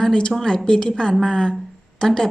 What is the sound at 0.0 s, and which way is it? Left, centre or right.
A woman's voice, centre.